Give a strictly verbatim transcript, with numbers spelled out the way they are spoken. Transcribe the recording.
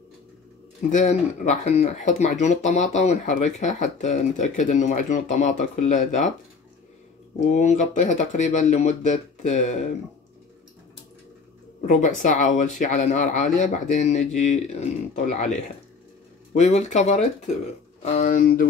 Then راح نحط معجون الطماطة ونحركها حتى نتأكد انه معجون الطماطة كله ذاب، ونغطيها تقريبا لمدة ربع ساعة أول شي على نار عالية، بعدين نجي نطل عليها. We will cover it and.